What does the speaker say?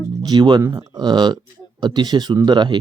जीवन अतिशय सुंदर आहे.